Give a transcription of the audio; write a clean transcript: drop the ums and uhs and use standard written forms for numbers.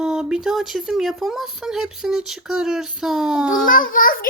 Bir daha çizim yapamazsın hepsini çıkarırsan. Bundan.